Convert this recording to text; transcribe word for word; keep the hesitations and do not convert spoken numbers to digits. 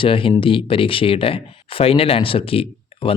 Hindi പരീക്ഷയുടെ final answer key.